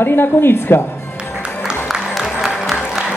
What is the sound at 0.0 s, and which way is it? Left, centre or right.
Speech, left.